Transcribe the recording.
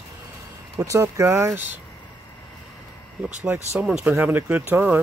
What's up, guys? Looks like someone's been having a good time.